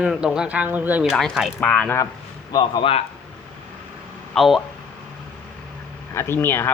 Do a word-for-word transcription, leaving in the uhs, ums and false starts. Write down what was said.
ตรงข้างๆเพื่อนๆมีร้านขายปลานะครับ บอกเขาว่า เอา อาร์ทีเมียครับ